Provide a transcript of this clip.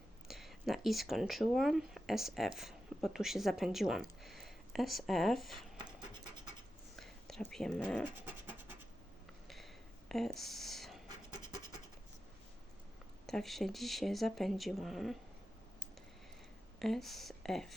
Na I skończyłam. SF, bo tu się zapędziłam. SF. Drapiemy. S. Tak się dzisiaj zapędziłam. SF.